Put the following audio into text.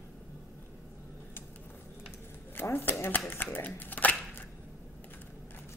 Why is the Empress here?